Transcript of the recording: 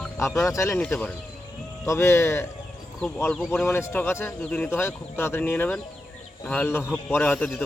আপনারা চাইলে নিতে পারেন, তবে খুব অল্প পরিমাণে স্টক আছে। যদি নিতে হয় খুব তাড়াতাড়ি নিয়ে নেবেন, নাহলে পরে হয়তো দিতে।